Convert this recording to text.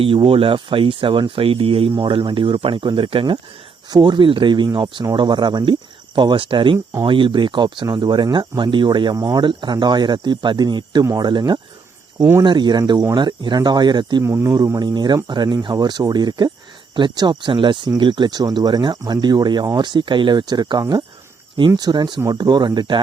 யுவோவில் 575 DI model வண்டி விற்பனைக்கு வந்திருக்காங்க. Four wheel driving ஆப்ஷனோட வர்ற வண்டி. Power steering, oil brake option வந்து வருங்க. வண்டியோடைய மாடல் 2018 மாடலுங்க. ஓனர் இரண்டு ஓனர். 2300 மணி நேரம் ரன்னிங் ஹவர்ஸ் ஓடி இருக்கு. கிளச் ஆப்ஷனில் சிங்கிள் கிளச் வந்து வருங்க. வண்டியோடைய ஆர்சி கையில் வச்சுருக்காங்க. இன்சூரன்ஸ் மற்றும் ரெண்டு.